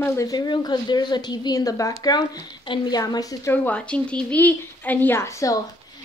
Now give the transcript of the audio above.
My living room because there's a TV in the background, and yeah, my sister's watching TV, and yeah, so.